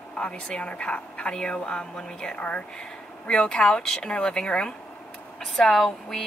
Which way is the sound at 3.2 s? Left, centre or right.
Centre.